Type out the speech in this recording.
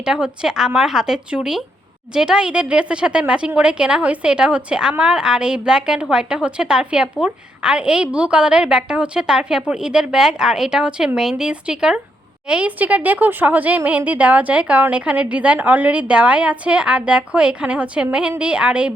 এটা হচ্ছে আমার হাতের চুড়ি, যেটা ঈদের ড্রেসের সাথে ম্যাচিং করে কেনা হয়েছে। এটা হচ্ছে আমার। আর এই ব্ল্যাক অ্যান্ড হোয়াইটটা হচ্ছে তারফিয়াপুর। আর এই ব্লু কালারের ব্যাগটা হচ্ছে তারফিয়াপুর ঈদের ব্যাগ। আর এটা হচ্ছে মেহেন্দি স্টিকার। এই স্টিকার দিয়ে খুব সহজেই মেহেন্দি দেওয়া যায়, কারণ এখানে ডিজাইন অলরেডি দেওয়াই আছে। আর দেখো এখানে হচ্ছে মেহেন্দি। আর এই